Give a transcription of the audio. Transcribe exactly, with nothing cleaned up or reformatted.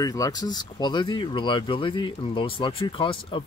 Lexus, quality, reliability, and lowest luxury cost of